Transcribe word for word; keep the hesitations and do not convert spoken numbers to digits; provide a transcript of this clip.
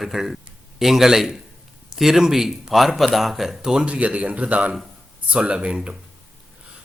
எங்களை திரும்பி பார்ப்பதாக தோன்றியது என்றுதான் சொல்ல வேண்டும்.